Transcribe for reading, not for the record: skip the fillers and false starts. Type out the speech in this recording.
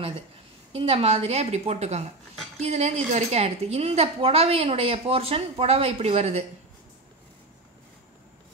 இந்த மாதிரியாக இப்படி போட்டுக்கோங்க. இதுலேருந்து இது வரைக்கும் ஆகிடுது. இந்த புடவையினுடைய போர்ஷன் புடவை இப்படி வருது.